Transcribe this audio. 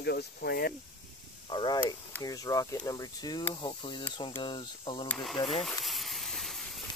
Goes planned. Alright, here's rocket number 2. Hopefully this one goes a little bit better.